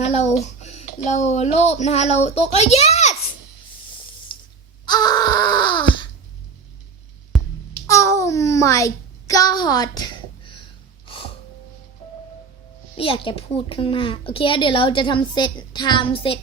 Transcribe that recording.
เราโลภนะคะ เราตกเอ้ย yes อ่า Oh my god ไม่อยากจะพูดข้างหน้า โอเค เดี๋ยวเราจะทำ set time set.